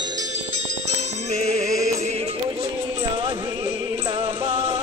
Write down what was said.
मेरी खुशियाँ ही ना।